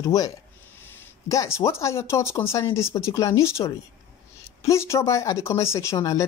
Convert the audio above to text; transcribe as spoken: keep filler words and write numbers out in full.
Well. Guys, what are your thoughts concerning this particular news story? Please drop by at the comment section and let